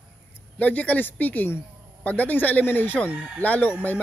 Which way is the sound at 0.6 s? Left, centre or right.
Left.